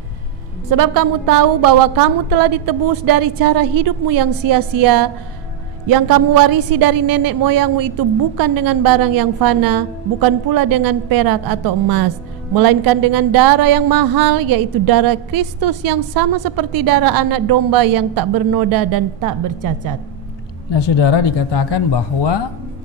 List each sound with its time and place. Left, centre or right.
0.7 s a woman's voice: right
20.7 s speech: left